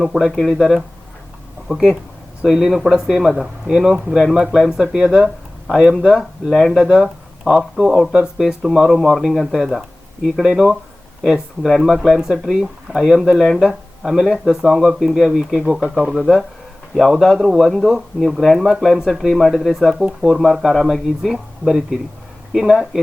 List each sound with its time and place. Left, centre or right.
0.0 s speech: centre
5.0 s speech: centre
5.6 s speech: centre
6.7 s speech: centre